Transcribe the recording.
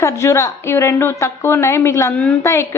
ఖర్జూరా ఇవి రెండు తక్కువ ఉన్నాయి, మిగిలినంతా ఎక్కువ.